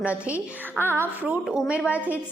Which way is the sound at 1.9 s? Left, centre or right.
Right.